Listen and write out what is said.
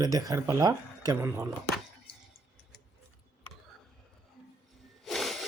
দেখার পালা কেমন হলো।